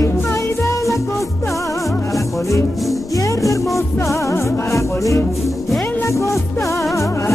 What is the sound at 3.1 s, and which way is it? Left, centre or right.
Music, left.